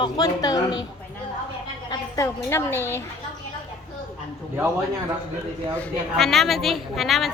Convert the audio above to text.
คนเติมนี่ เอาไปเติมไว้นำแน่ เดี๋ยวว่ายังรักเดี๋ยวเดี๋ยว หันหน้ามาสิหันหน้ามา